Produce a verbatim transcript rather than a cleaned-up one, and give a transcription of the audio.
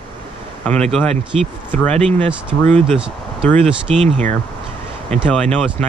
I'm gonna go ahead and keep threading this through the, through the skein here until I know it's nice.